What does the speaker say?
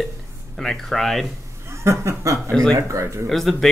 And I cried. I mean, I'd cry too. It was the